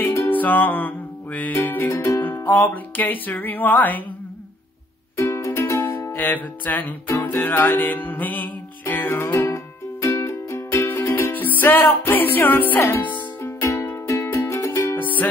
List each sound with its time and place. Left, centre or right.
0.0 s music: left
0.3 s music: left
1.9 s music: left
2.7 s music: left
5.1 s music: left
13.4 s music: left